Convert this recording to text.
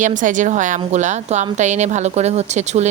Medium সাইজের হয় আমগুলা। তো আমটা এনে ভালো করে হচ্ছে ছুলে।